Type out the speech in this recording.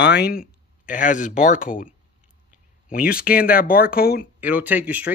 Mine, it has this barcode. When you scan that barcode, it'll take you straight.